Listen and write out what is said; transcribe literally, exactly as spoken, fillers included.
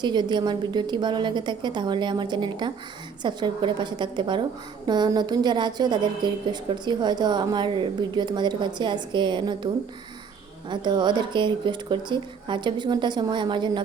যদি আমার ভিডিওটি ভালো লাগে থাকে তাহলে আমার চ্যানেলটা সাবস্ক্রাইব করে পাশে থাকতে পারো। নতুন যারা আছো তাদেরকে রিকোয়েস্ট করছি, হয়তো আমার ভিডিও তোমাদের কাছে আজকে নতুন, তো ওদেরকে রিকোয়েস্ট করছি। আর চব্বিশ ঘন্টা সময় আমার জন্য।